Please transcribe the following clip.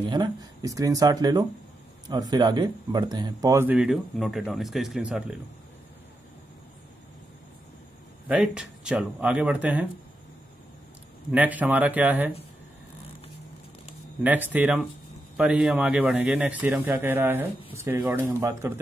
है ना। स्क्रीनशॉट ले लो और फिर आगे बढ़ते हैं। Pause the video, note it down, इसका स्क्रीनशॉट ले लो, राइट। चलो आगे बढ़ते हैं। नेक्स्ट हमारा क्या है, नेक्स्ट थ्योरम पर ही हम आगे बढ़ेंगे। नेक्स्ट थ्योरम क्या कह रहा है उसके रिगार्डिंग हम बात करते।